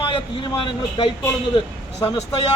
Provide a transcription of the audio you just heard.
തീരുമാനങ്ങൾ കൈക്കൊള്ളുന്നത് സമസ്തയാണ്.